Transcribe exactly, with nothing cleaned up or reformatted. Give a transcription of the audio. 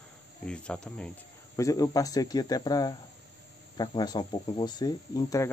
Exatamente. Pois eu, eu passei aqui até para para conversar um pouco com você e entregar.